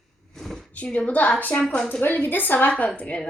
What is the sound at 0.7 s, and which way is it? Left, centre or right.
A woman's voice, left.